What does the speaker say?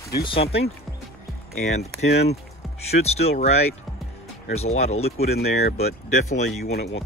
Do something, and the pen should still write. There's a lot of liquid in there, but definitely you wouldn't want